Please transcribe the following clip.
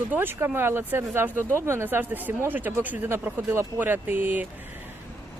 Судочками, але це не завжди удобно, не завжди всі можуть, або якщо людина проходила поряд і.